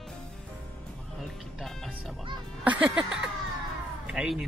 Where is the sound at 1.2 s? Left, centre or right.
Centre.